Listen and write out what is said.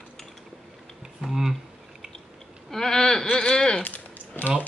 Nope.